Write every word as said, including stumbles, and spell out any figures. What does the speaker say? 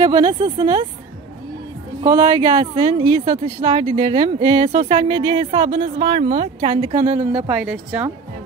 Merhaba, nasılsınız? Kolay gelsin. İyi satışlar dilerim. Ee, sosyal medya hesabınız var mı? Kendi kanalımda paylaşacağım.